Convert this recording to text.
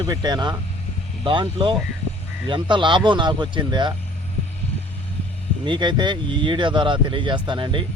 పెట్టానా, దాంట్లో ఎంత లాభం నాకు వచ్చిందా మీకైతే ఈ వీడియో ద్వారా తెలియజేస్తానండి.